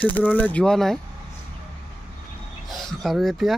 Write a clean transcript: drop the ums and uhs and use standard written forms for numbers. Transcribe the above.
দূৰলৈ যোৱা নাই। আৰু এতিয়া।